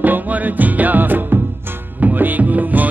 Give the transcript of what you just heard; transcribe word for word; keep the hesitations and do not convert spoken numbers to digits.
मोर जिया हो घुमरी।